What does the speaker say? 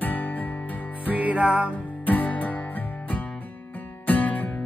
Freedom.